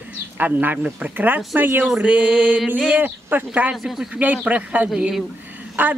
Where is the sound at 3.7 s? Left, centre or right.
Centre.